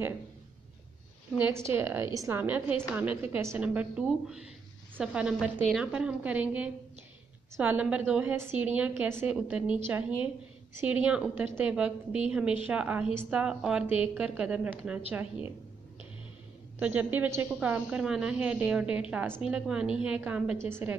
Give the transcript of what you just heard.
है। नेक्स्ट इस्लामियात है। इस्लामियात के क्वेश्चन नंबर 2 सफ़ा नंबर 13 पर हम करेंगे। सवाल नंबर 2 है, सीढ़ियाँ कैसे उतरनी चाहिए? सीढ़ियाँ उतरते वक्त भी हमेशा आहिस्ता और देखकर कदम रखना चाहिए। तो जब भी बच्चे को काम करवाना है, डे और डेट लाजमी लगवानी है, काम बच्चे से।